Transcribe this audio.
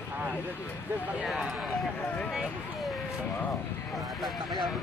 Thank you. Wow. Tak payah.